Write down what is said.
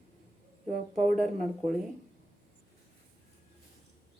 ಇವಾಗ ಪೌಡರ್ ಮಾಡ್ಕೊಳ್ಳಿ.